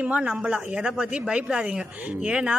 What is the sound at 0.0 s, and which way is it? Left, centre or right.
A man's voice, right.